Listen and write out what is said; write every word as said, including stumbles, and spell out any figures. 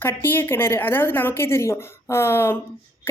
கட்டிய கிணறு, அதாவது நமக்கே தெரியும்.